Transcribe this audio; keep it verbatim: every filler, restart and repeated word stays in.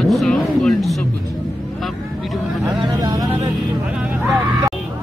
Sound quality सब कुछ आप वीडियो में बना।